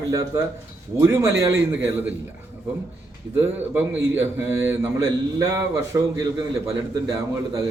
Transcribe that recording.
ഇല്ലാത്ത ഒരു മലയാളി ഇന്ന് കേരളത്തിലില്ല. അപ്പം ഇത് ഇപ്പം നമ്മളെല്ലാ വർഷവും കേൾക്കുന്നില്ലേ, പലയിടത്തും ഡാമുകൾ.